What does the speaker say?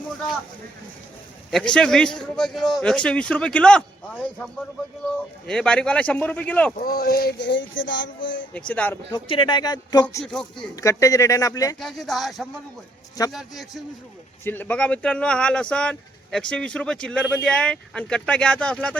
मोठा. 120. रुपये किलो. 120 रुपये किलो. हा, हे 100 रुपये किलो. हे बारीकवाला 100 रुपये किलो. हो, हे 110 रुपये. 110 रुपये. ठोकचे रेट आहे का? ठोक? ठोकची, ठोकची. कट्ट्याचे रेट आहे ना आपले? त्याचे 10, 100 रुपये, चिल्लरचे 120 रुपये. बघा मित्रांनो, हा लसण 120 रुपये चिल्लरमध्ये आहे आणि कट्टा घ्यायचा असला तर.